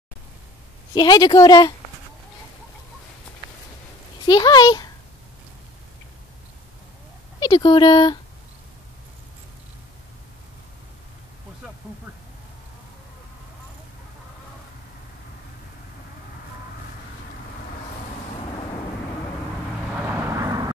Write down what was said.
Say hi, Dakota. Say hi. Hi, Dakota. What's up, Pooper?